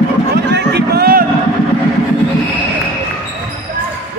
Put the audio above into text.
Ball, Becky, ball!